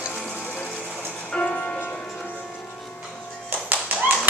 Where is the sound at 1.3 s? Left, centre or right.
Left.